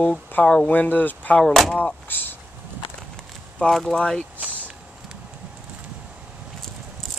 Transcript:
Power windows, power locks, fog lights.